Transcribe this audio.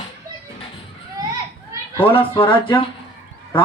కోల స్వరాజ్యం.